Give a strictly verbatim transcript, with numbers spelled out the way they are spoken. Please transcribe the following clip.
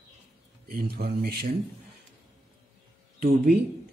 Information to be.